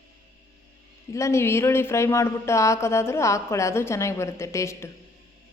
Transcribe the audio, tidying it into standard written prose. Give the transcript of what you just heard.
ಇಲ್ಲ ನೀವು ಈರುಳ್ಳಿ ಫ್ರೈ ಮಾಡಿಬಿಟ್ಟು ಹಾಕೋದಾದರೂ ಹಾಕ್ಕೊಳ್ಳಿ, ಅದು ಚೆನ್ನಾಗಿ ಬರುತ್ತೆ ಟೇಸ್ಟು.